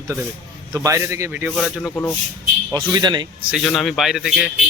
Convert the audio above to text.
দেবে। তো বাইরে থেকে ভিডিও করার জন্য কোনো অসুবিধা নেই, সেই জন্য আমি বাইরে থেকে।